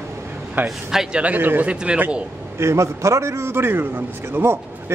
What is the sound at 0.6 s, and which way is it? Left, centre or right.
Speech, right.